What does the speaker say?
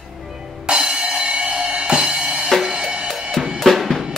(no speech)